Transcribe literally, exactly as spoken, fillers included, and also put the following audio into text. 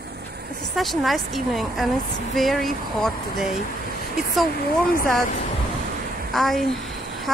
This is such a nice evening and it's very hot today. It's so warm that I